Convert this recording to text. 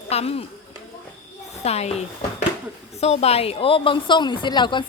ปั๊ม ใส่ โซ่ใบ โอ้เบิ่งส่งนี่สิแล้วก่อน.